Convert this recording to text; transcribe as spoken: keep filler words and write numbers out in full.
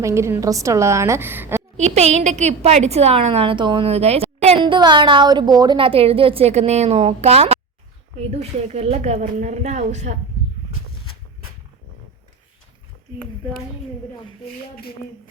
ഭയങ്കര ഇൻട്രസ്റ്റ് ഉള്ളതാണ്. ഈ പെയിന്റൊക്കെ ഇപ്പം അടിച്ചതാണെന്നാണ് തോന്നുന്നത് ഗൈസ്. എന്തുവാണ് ആ ഒരു ബോർഡിനകത്ത് എഴുതി വെച്ചേക്കുന്നതെന്ന് നോക്കാം. ഇത് ഉഷേക്കറിലെ ഗവർണറിന്റെ ഹൗസാ. Ibrahim ibn Abdullah bin.